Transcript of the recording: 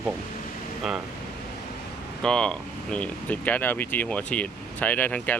ผม ก็นี่ติดแก๊ส LPG หัวฉีดใช้ได้ทั้งแก๊ส